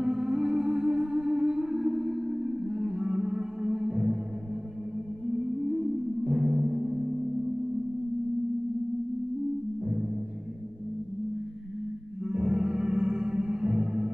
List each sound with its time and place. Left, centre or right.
0.0 s music: centre
5.2 s music: centre
12.3 s music: centre